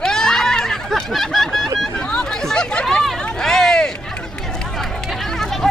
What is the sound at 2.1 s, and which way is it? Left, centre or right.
Chatter, centre.